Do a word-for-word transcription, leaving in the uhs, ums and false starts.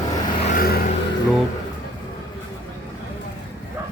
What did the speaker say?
लोग।